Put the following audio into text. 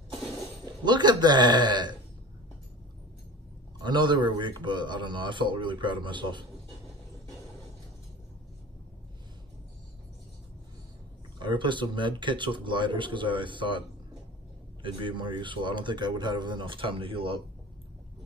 Look at that! I know they were weak, but I don't know. I felt really proud of myself. I replaced the med kits with gliders because I thought it'd be more useful. I don't think I would have enough time to heal up.